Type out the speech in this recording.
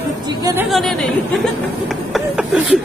Chicken এখানে নেই।